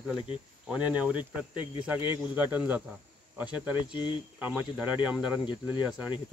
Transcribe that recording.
की on an average प्रत्येक दिसाक एक उद्घाटन जाता, अशे तरेची कामाची धडाडी आमदारान घेतलेली आसा आनी.